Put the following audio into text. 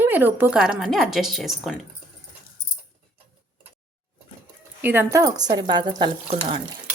మీరు ఉప్పు కారం అన్నీ అడ్జస్ట్ చేసుకోండి. ఇదంతా ఒకసారి బాగా కలుపుకుందామండి.